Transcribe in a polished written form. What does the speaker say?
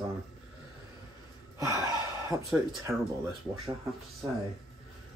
Absolutely terrible, this washer, I have to say.